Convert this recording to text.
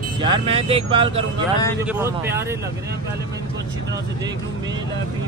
यार मैं देखभाल करूंगा। यार मुझे बहुत प्यारे लग रहे हैं, पहले मैं इनको अच्छी तरह से देख लूं, मेल है।